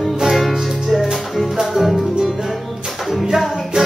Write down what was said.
มันชัดเจนที่ตาคู่นั้นยาก